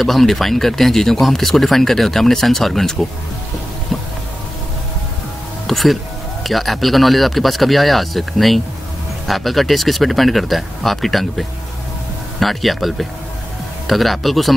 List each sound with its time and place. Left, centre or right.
0.0 s speech: centre
5.7 s speech: centre